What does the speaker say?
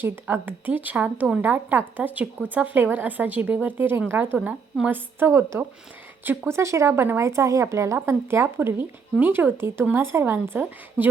अगदी छान तोंडात टाकता चिक्कूचा फ्लेवर असा जिभेवरती रेंगाळतो ना, मस्त होतो. चिक्कूचा शिरा बनवायचा आहे आपल्याला, पण त्यापूर्वी मी ज्योती तुम्हा सर्वांचं.